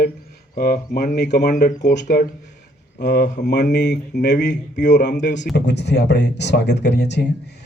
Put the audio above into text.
માનની commandant coast guard, માનની navy પીઓ રામદેવસિંહ. ગુચ્છથી આપણે સ્વાગત કરીએ છીએ.